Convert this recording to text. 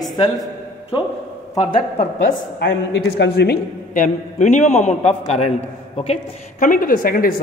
Itself. So for that purpose, it is consuming a minimum amount of current. Okay, coming to the secondary.